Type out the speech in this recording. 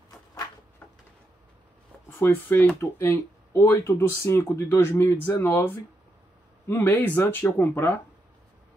Foi feito em 8/5/2019, um mês antes de eu comprar.